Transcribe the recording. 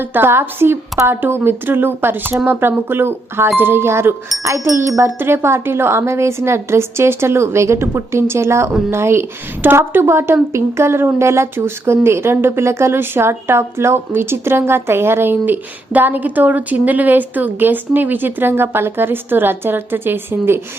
తాప్సీ పాటు మిత్రులు, పరిశ్రమ ప్రముఖులు హాజరయ్యారు. అయితే ఈ బర్త్డే పార్టీలో ఆమె వేసిన డ్రెస్ చేష్టలు వెగటు పుట్టించేలా ఉన్నాయి. Top to bottom pink colour ఉండేలా చూసుకుంది. రెండు పిలకలు షార్ట్ టాప్ లో విచిత్రంగా తయారైంది. దానికి తోడు చిందులు వేస్తూ గెస్ట్ ని విచిత్రంగా పలకరిస్తూ రచ్చరచ్చ చేసింది.